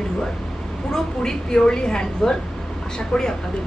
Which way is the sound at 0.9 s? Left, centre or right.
Centre.